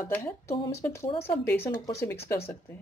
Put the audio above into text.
आता है तो हम इसमें थोड़ा सा बेसन ऊपर से मिक्स कर सकते हैं।